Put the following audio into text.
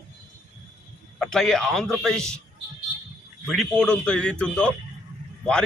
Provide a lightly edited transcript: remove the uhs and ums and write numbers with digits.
అట్లాగే ఆంధ్రప్రదేశ్ విడిపోవడంతో ఏదైతే ఉందో వారి.